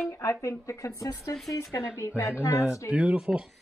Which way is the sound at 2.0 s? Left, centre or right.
Left.